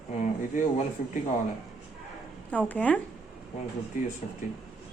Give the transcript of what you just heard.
ఇది 150 కావాలి. Okay. 150 SFT.